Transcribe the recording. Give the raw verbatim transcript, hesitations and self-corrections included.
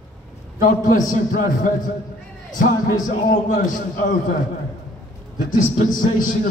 God bless you, Bradford. Time is almost over. The dispensation of